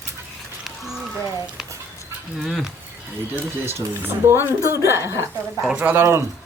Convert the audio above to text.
এইটা তো টেস্ট হবে। বন্ধুরা। অসাধারণ।